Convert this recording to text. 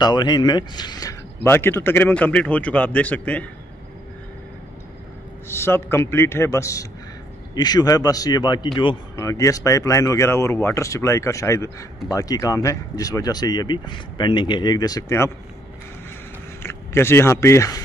Tower हैं इनमें। बाकी तो तकरीबन कंप्लीट हो चुका, आप देख सकते हैं सब कंप्लीट है, बस इशू है बस ये बाकी जो गैस पाइपलाइन वगैरह और वाटर सप्लाई का शायद बाकी काम है, जिस वजह से ये भी पेंडिंग है। एक देख सकते हैं आप कैसे यहाँ पे।